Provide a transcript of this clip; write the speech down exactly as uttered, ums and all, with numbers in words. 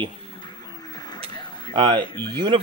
Uh, Universe.